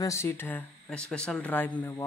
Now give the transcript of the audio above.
Seat है special drive में।